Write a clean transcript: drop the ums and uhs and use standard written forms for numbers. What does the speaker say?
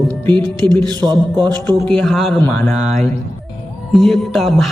পৃথিবীর সব কষ্টকে হার মানায়। একটা।